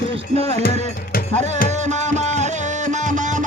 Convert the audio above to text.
Krishna Hare Hare Hare మామ హరే మామ.